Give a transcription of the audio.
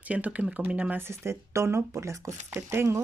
Siento que me combina más este tono por las cosas que tengo.